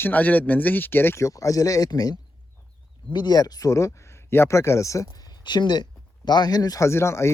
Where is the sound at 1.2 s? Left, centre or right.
Left.